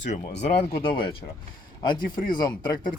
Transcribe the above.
Працюємо зранку до вечора. Антифризом трактор.